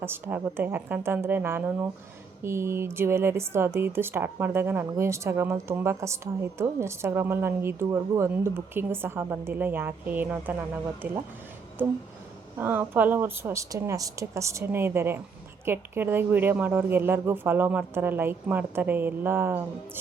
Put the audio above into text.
ಕಷ್ಟ ಆಗುತ್ತೆ. ಯಾಕಂತಂದರೆ ನಾನು ಈ ಜ್ಯುವೆಲರೀಸ್ದು ಅದು ಇದು ಸ್ಟಾರ್ಟ್ ಮಾಡಿದಾಗ ನನಗೂ ಇನ್ಸ್ಟಾಗ್ರಾಮಲ್ಲಿ ತುಂಬ ಕಷ್ಟ ಆಯಿತು. ಇನ್ಸ್ಟಾಗ್ರಾಮಲ್ಲಿ ನನಗೆ ಇದುವರೆಗೂ ಒಂದು ಬುಕ್ಕಿಂಗು ಸಹ ಬಂದಿಲ್ಲ. ಯಾಕೆ ಏನು ಅಂತ ನನಗೆ ಗೊತ್ತಿಲ್ಲ. ತುಂಬ ಫಾಲೋವರ್ಸು ಅಷ್ಟೇ, ಅಷ್ಟಕ್ಕಷ್ಟೇ ಇದ್ದಾರೆ. ಕೆಟ್ಟ ಕೆಟ್ಟದಾಗಿ ವೀಡಿಯೋ ಮಾಡೋರ್ಗೆ ಎಲ್ಲರಿಗೂ ಫಾಲೋ ಮಾಡ್ತಾರೆ, ಲೈಕ್ ಮಾಡ್ತಾರೆ ಎಲ್ಲ.